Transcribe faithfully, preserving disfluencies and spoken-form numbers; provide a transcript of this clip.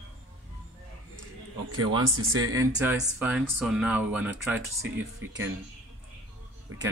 Okay, once you say enter, it's fine. So now we wanna try to see if we can we can.